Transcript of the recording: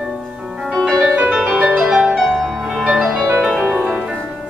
(no speech)